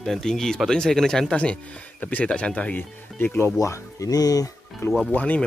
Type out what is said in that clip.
Dan tinggi. Sepatutnya saya kena cantas ni, tapi saya tak cantas lagi. Dia keluar buah. Ini keluar buah ni.